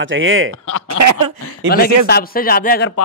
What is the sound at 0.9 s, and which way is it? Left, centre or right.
Speech, right.